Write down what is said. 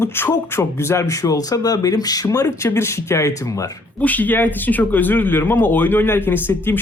Bu çok çok güzel bir şey olsa da benim şımarıkça bir şikayetim var. Bu şikayet için çok özür diliyorum ama oyun oynarken hissettiğim